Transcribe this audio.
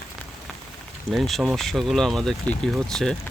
Main সমস্যাগুলো আমাদের কি কি হচ্ছে।